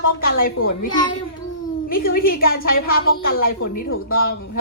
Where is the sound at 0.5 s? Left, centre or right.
Left.